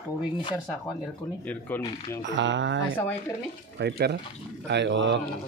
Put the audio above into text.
Tubig ni sir sa kuan aircon ni. Aircon yung tubig. Ay, Sa wiper ni. Piper? Ay, oo.